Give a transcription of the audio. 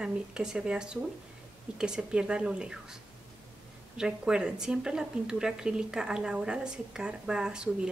Que se vea azul y que se pierda a lo lejos. Recuerden, siempre la pintura acrílica a la hora de secar va a subir.